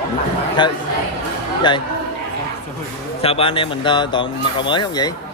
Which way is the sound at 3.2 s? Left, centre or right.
Centre.